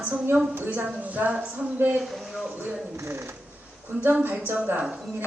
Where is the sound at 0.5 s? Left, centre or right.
Right.